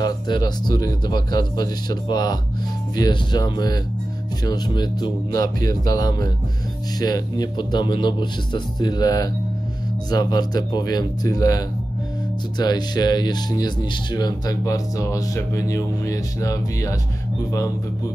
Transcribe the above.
Teraz który 2K22 wjeżdżamy, wciąż my tu napierdalamy się, nie poddamy, no bo czyste style zawarte, powiem tyle. Tutaj się jeszcze nie zniszczyłem tak bardzo, żeby nie umieć nawijać. Pływam, wypływam.